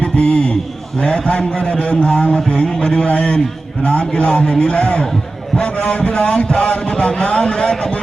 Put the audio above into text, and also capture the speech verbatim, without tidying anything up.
พิธี และท่านก็ได้เดินทางมาถึงบริเวณสนามกีฬาแห่งนี้แล้ว พวกเราพี่น้องชาวตำบลปากน้ำและตำบล